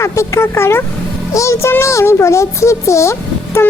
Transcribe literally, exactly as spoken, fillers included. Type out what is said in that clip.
অপেক্ষা করো। এর জন্যই আমি বলেছি যে।